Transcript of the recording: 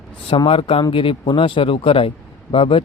સમાર કામગીરી પુનઃ શરૂ કરાય બાબત.